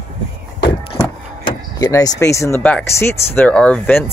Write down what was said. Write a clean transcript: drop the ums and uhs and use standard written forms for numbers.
Get nice space in the back seats. There are vents.